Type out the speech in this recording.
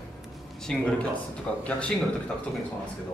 シングルキャッチとか逆シングルの時とか特にそうなんですけど。